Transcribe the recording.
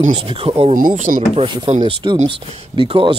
Or remove some of the pressure from their students because